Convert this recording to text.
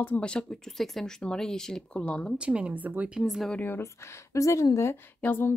Altınbaşak 383 numara yeşil ip kullandım. Çimenimizi bu ipimizle örüyoruz. Üzerinde yazmamı